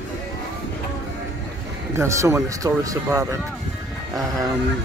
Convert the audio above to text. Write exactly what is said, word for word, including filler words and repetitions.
There are so many stories about it. Um,